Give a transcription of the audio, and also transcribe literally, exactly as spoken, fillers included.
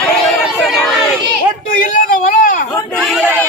ಒಟ್ಟು ಇಲ್ಲದ ಹೊಲ.